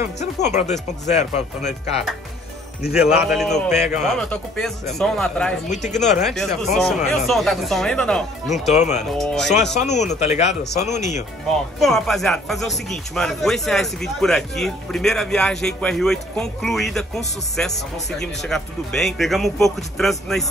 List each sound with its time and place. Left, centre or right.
0.0 s speech: left
2.9 s speech: centre
5.7 s speech: left
6.2 s speech: centre
8.7 s speech: left
9.2 s speech: centre
9.8 s speech: left
11.8 s speech: centre